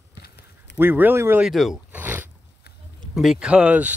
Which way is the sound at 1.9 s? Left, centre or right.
Right.